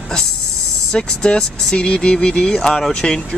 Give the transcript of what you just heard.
6-disc CD DVD auto changer.